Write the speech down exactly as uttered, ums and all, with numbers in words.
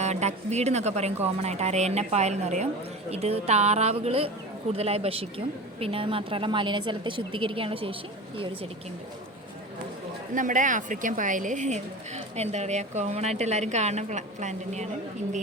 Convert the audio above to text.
Duck weed എന്നൊക്കെ പറയും common ആയിട്ട്, അരയന്നപ്പായൽ എന്ന് പറയും. ഇത് താറാവുകൾ കൂടുതലായി ഭക്ഷിക്കും. പിന്നെ അത് മാത്രമല്ല, മലിനജലത്തെ ശുദ്ധീകരിക്കാനുള്ള ശേഷി ഈ ഒരു ചെടിക്കുണ്ട്. നമ്മുടെ ആഫ്രിക്കൻ പായൽ, എന്താ പറയുക, കോമൺ ആയിട്ട് എല്ലാവരും കാണുന്ന പ്ലാന്റ് തന്നെയാണ്. ഇന്ത്യയിൽ.